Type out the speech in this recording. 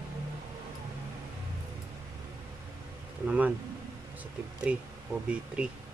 Ito naman, positive 3, OB3.